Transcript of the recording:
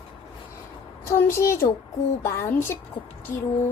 솜씨 좋고 마음씨 곱기로.